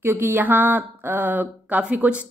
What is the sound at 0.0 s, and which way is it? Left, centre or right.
Speech, right.